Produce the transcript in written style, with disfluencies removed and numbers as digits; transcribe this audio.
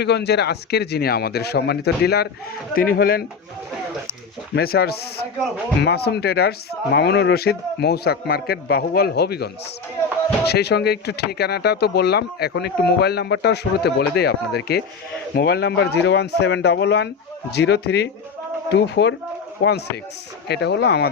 হবিগঞ্জের আজকের যিনি আমাদের সম্মানিত ডিলার, তিনি হলেন মেসার্স মাসুম ট্রেডার্স, মামুনুর রশিদ, মৌচাক মার্কেট, বাহুবল, হবিগঞ্জ। সেই সঙ্গে একটু ঠিকানাটা তো বললাম, এখন একটু মোবাইল নাম্বারটাও শুরুতে বলে দেই আপনাদেরকে। Mobile number 01711032416, এটা হলো আমাদের।